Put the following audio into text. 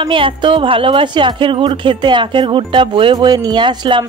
আমি এত ভালোবাসি আখের গুড় খেতে, আখের গুড়টা বয়ে বয়ে নিয়ে আসলাম।